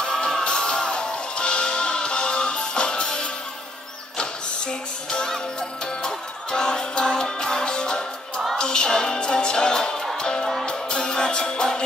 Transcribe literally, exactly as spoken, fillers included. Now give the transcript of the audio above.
Six Wi-Fi password ของฉันถ้าเธอมันมาจากวัน